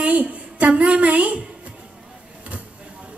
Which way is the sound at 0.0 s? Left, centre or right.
Right.